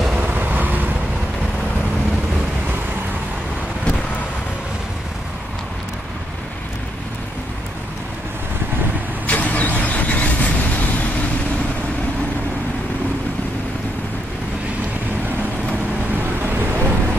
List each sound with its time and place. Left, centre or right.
0.1 s vehicle: right
9.2 s vehicle: left
16.4 s vehicle: right